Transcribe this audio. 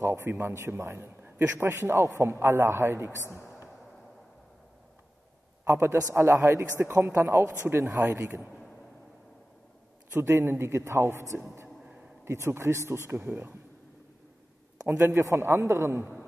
Wie manche meinen. Wir sprechen auch vom Allerheiligsten. Aber das Allerheiligste kommt dann auch zu den Heiligen, zu denen, die getauft sind, die zu Christus gehören. Und wenn wir von anderen